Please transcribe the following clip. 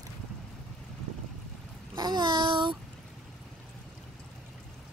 Hello.